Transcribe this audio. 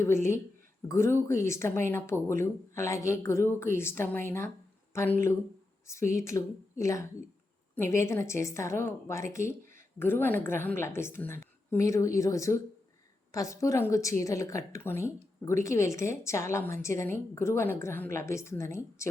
వెళ్ళి గురువుకు ఇష్టమైన పువ్వులు, అలాగే గురువుకు ఇష్టమైన పండ్లు, స్వీట్లు ఇలా నివేదన చేస్తారో వారికి గురువు అనుగ్రహం లభిస్తుందంట. మీరు ఈరోజు పసుపు రంగు చీరలు కట్టుకొని గుడికి వెళ్తే చాలా మంచిదని, గురువు అనుగ్రహం లభిస్తుందని.